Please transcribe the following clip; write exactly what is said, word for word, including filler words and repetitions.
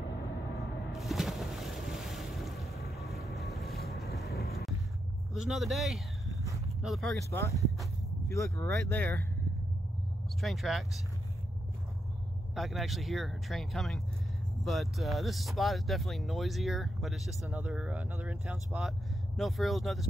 Well, there's another day, another parking spot. If you look right there, it's train tracks. I can actually hear a train coming, but uh, this spot is definitely noisier, but it's just another, uh, another in-town spot. No frills, nothing.